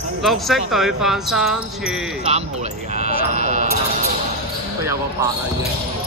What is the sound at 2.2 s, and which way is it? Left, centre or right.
Speech, centre.